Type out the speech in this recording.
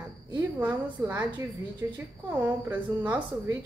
E vamos lá de vídeo de compras. O nosso vídeo.